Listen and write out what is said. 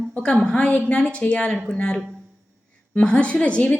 ఒక మహాయజ్ఞాన్ని చేయాలనుకున్నారు. మహర్షుల జీవిత.